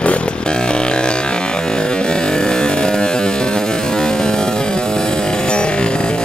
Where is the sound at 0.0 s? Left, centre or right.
Left.